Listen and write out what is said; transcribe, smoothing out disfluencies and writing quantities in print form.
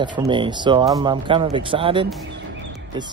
For me. So I'm kind of excited.